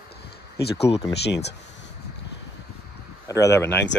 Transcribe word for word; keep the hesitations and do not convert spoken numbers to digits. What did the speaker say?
These are cool looking machines. I'd rather have a nine.